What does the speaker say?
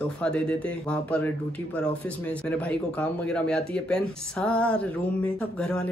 तोहफा दे देते हैं। वहाँ पर ड्यूटी पर ऑफिस में मेरे भाई को काम वगैरह में आती है पेन। सारे रूम में सब घर वाले।